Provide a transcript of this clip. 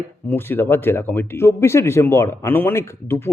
মুর্শিদাবাদ জেলা committee. 24শে December আনুমানিক দুপুর।